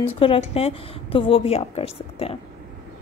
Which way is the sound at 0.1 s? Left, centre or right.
Left.